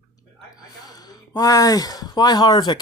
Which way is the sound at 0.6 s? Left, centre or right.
Centre.